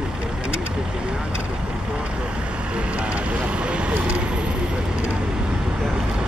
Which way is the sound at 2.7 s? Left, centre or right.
Right.